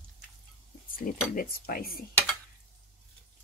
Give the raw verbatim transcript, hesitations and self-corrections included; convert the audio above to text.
It's a little bit spicy.